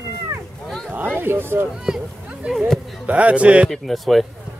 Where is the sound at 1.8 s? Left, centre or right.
Centre.